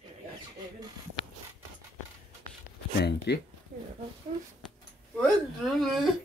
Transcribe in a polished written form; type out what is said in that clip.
Got you, David. Thank you. You're welcome.